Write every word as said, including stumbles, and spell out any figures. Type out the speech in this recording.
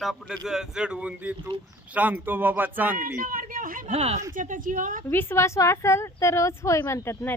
आपलं ज- जडवून देतो, सांगतो बाबा चांगली. विश्वास असेल तरच होय म्हणतात नाही.